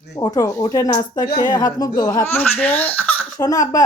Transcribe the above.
ওঠো, উঠে নাস্তা খেয়ে হাত মুখ ধো, হাত মুখ দিয়ে শোনো আব্বা।